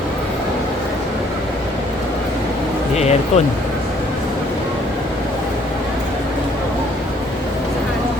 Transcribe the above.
Di aircon.